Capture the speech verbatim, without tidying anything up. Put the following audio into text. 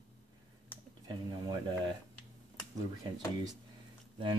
depending on what uh, lubricant's used. Then